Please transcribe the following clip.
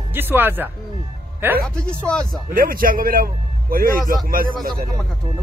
Giswaza. Ate giswaza. Naye bukyanga obeera wali oyigga ku mazzi. Nebaza Mukama Katonda.